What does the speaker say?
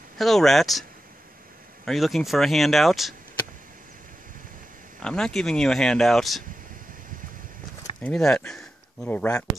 Hello, rat. Are you looking for a handout? I'm not giving you a handout. Maybe that little rat was